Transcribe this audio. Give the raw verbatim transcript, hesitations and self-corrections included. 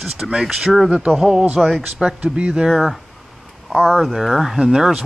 Just to make sure that the holes I expect to be there are there. And there's